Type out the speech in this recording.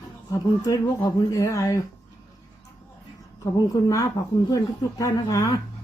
ขอบคุณเฟซบุ๊กขอบคุณ AI ขอบคุณคุณม้าขอบคุณเพื่อนทุกๆท่านนะคะ